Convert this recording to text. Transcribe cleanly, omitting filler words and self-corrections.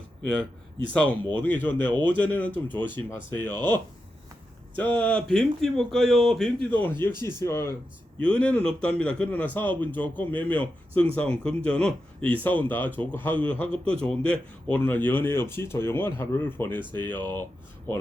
예, 이사운 모든 게 좋은데 오전에는 좀 조심하세요. 자, 뱀띠 볼까요? 뱀띠도 역시 연애는 없답니다. 그러나 사업은 좋고 매매, 성사운, 금전은 이사운 다 좋고 학업도 좋은데 오늘은 연애 없이 조용한 하루를 보내세요.